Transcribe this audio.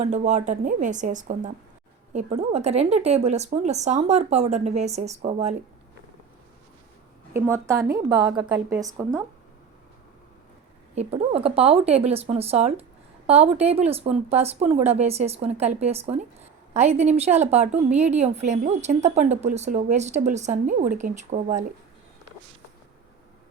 వాటర్ని వేసేసుకుందాం. ఇప్పుడు ఒక 2 టేబుల్ స్పూన్ల సాంబార్ పౌడర్ని వేసేసుకోవాలి. ఈ మొత్తాన్ని బాగా కలిపేసుకుందాం. ఇప్పుడు ఒక పావు table spoon salt, పావు టేబుల్ స్పూన్ పసుపును కూడా వేసేసుకొని కలిపేసుకొని 5 నిమిషాల పాటు మీడియం ఫ్లేమ్లో చింతపండు పులుసులో వెజిటబుల్స్ అన్నీ ఉడికించుకోవాలి.